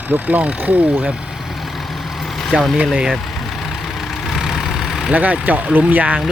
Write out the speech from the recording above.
ยกล่องคู่ครับ เจ้านี้เลยครับ แล้วก็เจาะหลุมยาง